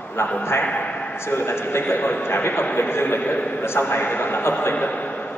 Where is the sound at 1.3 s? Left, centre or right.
Left.